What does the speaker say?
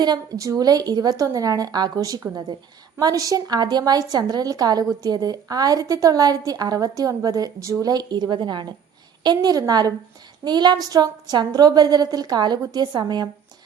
ദിനം ജൂലൈ 21-നാണ് ആഘോഷിക്കുന്നത്. മനുഷ്യൻ ആദ്യമായി ചന്ദ്രനിൽ കാലുകുത്തിയത് 1969 ജൂലൈ 20-നാണ്. എന്നിരുന്നാലും നീൽ ആംസ്ട്രോങ് ചന്ദ്രോപരിതലത്തിൽ കാലുകുത്തിയ സമയം